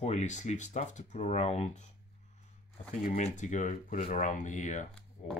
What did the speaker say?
Coily sleeve stuff to put around. I think you're meant to go put it around here or